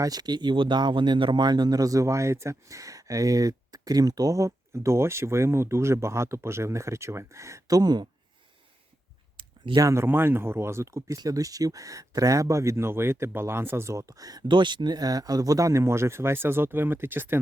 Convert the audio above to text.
І вода, вони нормально не розвиваються. Крім того, дощ вимив дуже багато поживних речовин. Тому для нормального розвитку після дощів треба відновити баланс азоту. Вода не може весь азот вимити, частина.